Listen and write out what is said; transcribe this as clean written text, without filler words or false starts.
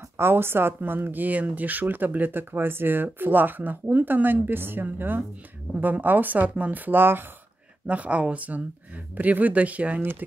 Ausatmen gehen die Schulterblätter quasi flach nach unten ein bisschen, ja. Und beim Ausatmen flach nach außen. При выдохе они.